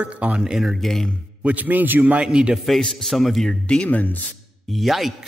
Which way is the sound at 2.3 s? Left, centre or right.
Right.